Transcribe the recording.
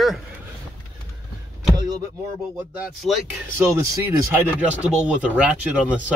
Tell you a little bit more about what that's like. So the seat is height adjustable with a ratchet on the side.